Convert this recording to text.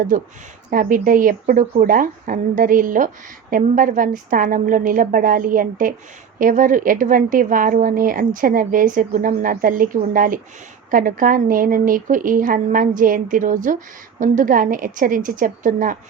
నా బిడ్డ ఎప్పుడు కూడా అందరిలో నెంబర్ 1 స్థానంలో నిలబడాలి అంటే ఎవరు ఎటువంటి వారు అనే అంచనా వేసే గుణం నా తల్లికి ఉండాలి. కనుక నేను నీకు ఈ హనుమాన్ జయంతి రోజు ముందుగానే హెచ్చరించి చెప్తున్నా.